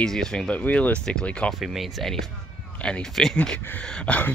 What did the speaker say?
Easiest thing, but realistically, coffee means anything.